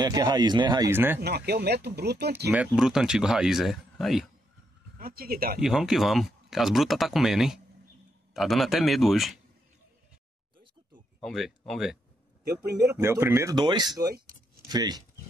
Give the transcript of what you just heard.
Aqui é raiz, né? Raiz, né? Não, aqui é o método bruto antigo. Método bruto antigo, raiz, é. Aí. Antiguidade. E vamos que vamos. Que as brutas tá comendo, hein? Tá dando até medo hoje. Dois cutuques. Vamos ver, vamos ver. Deu o primeiro cutuque. Deu o primeiro dois. Dois. Fez.